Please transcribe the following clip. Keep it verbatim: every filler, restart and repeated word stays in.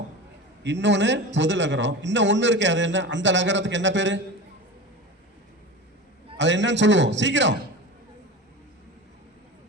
இன்னொன்னு பொது லகரம். இன்னும் ஒண்ணு இருக்கே, அது என்ன? அந்த லகரத்துக்கு என்ன பேரு? அது என்னன்னு சொல்லுவோம், சீக்கிரம்.